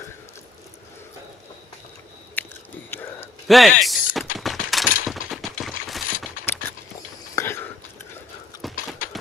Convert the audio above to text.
Thanks.